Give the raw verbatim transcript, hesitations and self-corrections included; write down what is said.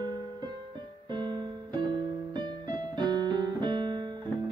(no speech)